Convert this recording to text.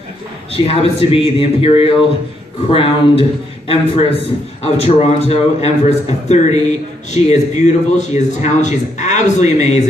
She happens to be the Imperial Crowned Empress of Toronto, Empress 30. She is beautiful, she is talented, she's absolutely amazing.